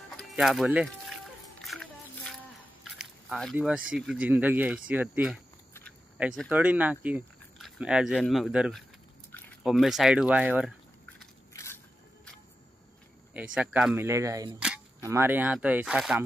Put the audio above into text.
क्या बोले, आदिवासी की ज़िंदगी ऐसी होती है। ऐसे थोड़ी ना कि मेरा जन्म उधर बॉम्बे साइड हुआ है और ऐसा काम मिलेगा ही नहीं। हमारे यहाँ तो ऐसा काम।